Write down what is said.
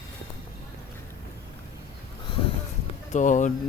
তো।